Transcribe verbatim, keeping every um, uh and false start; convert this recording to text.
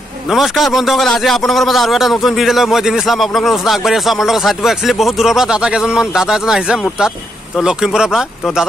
নমস্কাৰ বন্ধুসকল, আজি আপোনালোকৰ মাজত আৰু এটা নতুন ভিডিঅ' লৈ মই দিন ইছলাম আপোনালোকৰ ওচৰত আগবাঢ়ি আছো। আমাৰ লগত চাই দিব। একচুৱেলি বহুত দূৰৰ পৰা দাদা কেইজনমান, দাদা এজন আহিছে মোৰ তাত, তো লখিমপুৰৰ পৰা। তো দাদা।